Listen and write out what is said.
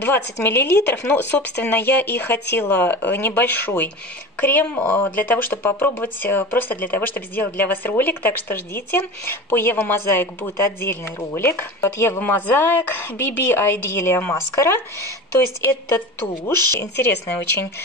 20 мл. Ну, собственно, я и хотела небольшой крем для того, чтобы попробовать, просто для того, чтобы сделать для вас ролик. Так что ждите. По Ева Мозаик будет отдельный ролик. От Ева Мозаик BB Idelia Mascara. То есть это тушь. Интересная очень.